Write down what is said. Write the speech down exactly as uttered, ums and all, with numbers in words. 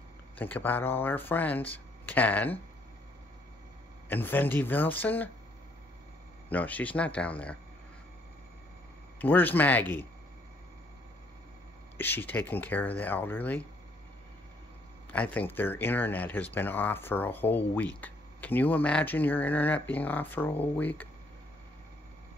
Think about all our friends. Ken? And Vendy Wilson? No, she's not down there. Where's Maggie? Is she taking care of the elderly? I think their internet has been off for a whole week. Can you imagine your internet being off for a whole week?